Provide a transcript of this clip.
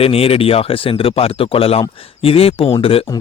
நேரடியாக சென்று பார்த்து கொள்ளலாம். இதே போன்று.